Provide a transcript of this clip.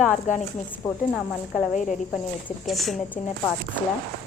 Organic mix போட்டு நான் மண் கலவை ரெடி பண்ணி வச்சுருக்கேன் சின்ன சின்ன பாட்ஸில்.